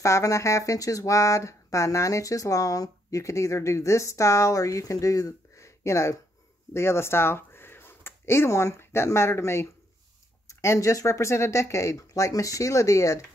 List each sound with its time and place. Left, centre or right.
0.0 s speech: left